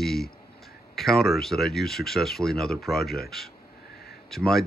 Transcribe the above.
counters that I'd used successfully in other projects. To my